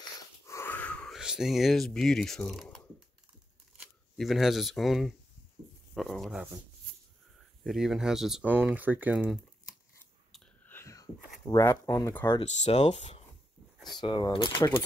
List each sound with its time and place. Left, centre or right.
0.5 s a sound: centre
3.8 s speech: centre
7.6 s speech: centre
10.3 s whispering: centre
11.4 s speech: centre
12.4 s speech: left